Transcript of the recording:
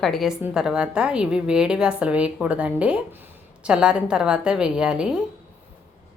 కడిగేసిన తర్వాత ఇవి వేడివి అసలు వేయకూడదండి, చల్లారిన తర్వాతే వేయాలి.